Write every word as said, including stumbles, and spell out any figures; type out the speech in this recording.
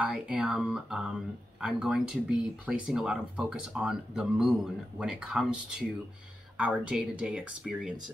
I am, um, I'm going to be placing a lot of focus on the moon when it comes to our day-to-day experiences.